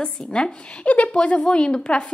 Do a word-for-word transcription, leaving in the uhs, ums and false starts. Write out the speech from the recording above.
Assim, né? E depois eu vou indo para